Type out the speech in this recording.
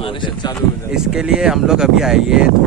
चालू हो जाए। इसके लिए हम लोग अभी आए, ये।